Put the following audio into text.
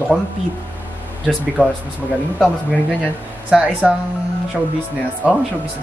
To compete just because mas magaling to, mas magaling ganyan. Sa isang show business, oh, show business.